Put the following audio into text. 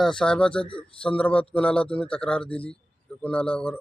साहेबाच्या संदर्भात कुणाला तुम्ही तक्रार दिली, कुणाला वर?